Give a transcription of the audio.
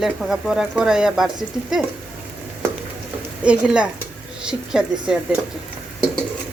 লেখাপড়া করাইয়া ভার্সিটিতে এগুলা শিক্ষা দিছে এদেরকে।